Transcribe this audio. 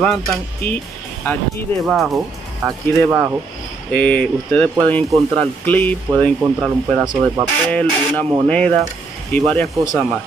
Levantan y aquí debajo ustedes pueden encontrar clip, pueden encontrar un pedazo de papel, una moneda y varias cosas más.